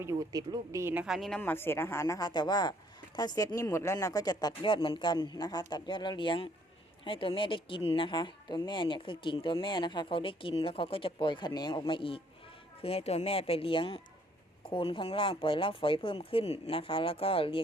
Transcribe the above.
อยู่ติดลูกดีนะคะ นี่น้ำหมักเศษอาหารนะคะ แต่ว่าถ้าเซตนี่หมดแล้วนะก็จะตัดยอดเหมือนกันนะคะ ตัดยอดแล้วเลี้ยง ให้ตัวแม่ได้กินนะคะ ตัวแม่เนี่ยคือกิ่งตัวแม่นะคะเขาได้กินแล้วเขาก็จะปล่อยแขนงออกมาอีก คือให้ตัวแม่ไปเลี้ยง โคนข้างล่างปล่อยรากฝอยเพิ่มขึ้นนะคะ แล้วก็เลี้ยง